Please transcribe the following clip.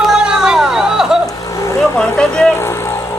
અરે ભણકાજી.